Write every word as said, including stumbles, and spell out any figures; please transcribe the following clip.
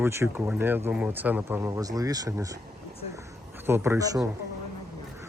Очікування, я думаю, це, напевно, важливіше, ніж хто прийшов.